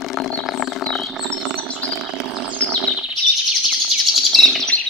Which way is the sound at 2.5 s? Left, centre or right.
Centre.